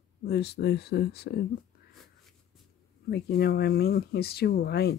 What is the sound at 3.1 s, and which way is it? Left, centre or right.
Speech, left.